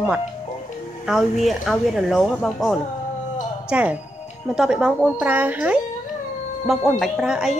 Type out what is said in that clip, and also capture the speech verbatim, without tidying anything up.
ម៉ត់ឲ្យវាឲ្យវារលោងបងប្អូនចា។ បន្ទាប់ពីបងប្អូនប្រើហើយ បងប្អូនមិនបាច់ប្រើអី។